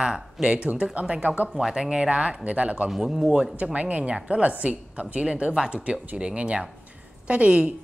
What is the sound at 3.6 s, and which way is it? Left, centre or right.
A woman's voice, right.